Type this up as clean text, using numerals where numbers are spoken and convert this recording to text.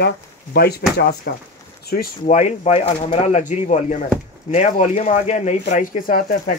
2250 का। Swiss voile by Alhamra luxury volume है, नया वॉल्यूम आ गया नई प्राइस के साथ है।